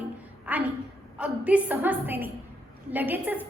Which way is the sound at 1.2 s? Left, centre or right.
Centre.